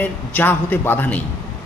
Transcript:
যা হতে বাধা নেই।